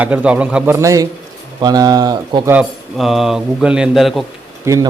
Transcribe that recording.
આગળ તો આપણને ખબર નહીં, પણ કોઈક ગૂગલની અંદર કોઈક પિન.